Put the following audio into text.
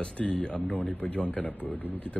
Pasti UMNO ni perjuangkan apa. Dulu kita